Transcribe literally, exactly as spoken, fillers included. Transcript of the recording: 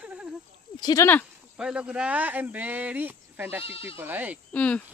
छिटो न। पहिलो कुरा, I'm very fantastic people है। उम्।